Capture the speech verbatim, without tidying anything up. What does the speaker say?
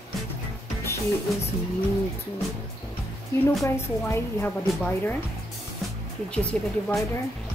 She is new too. You know guys why you have a divider? Did you see the divider?